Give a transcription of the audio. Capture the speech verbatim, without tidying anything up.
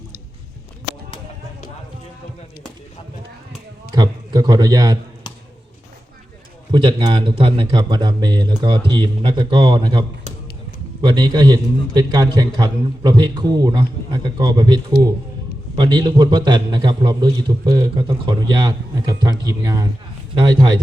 ครับก็ขออนุญาต ผู้จัดงานทุกท่านนะครับ มาดามเมย์แล้วก็ทีมนักตะกร้อนะครับ วันนี้ก็เห็นเป็นการแข่งขันประเภทคู่เนาะนักตะกร้อประเภทคู่ วันนี้ลุงพลป้าแตนนะครับพร้อมด้วยยูทูบเบอร์ก็ต้องขออนุญาตนะครับทางทีมงานได้ถ่าย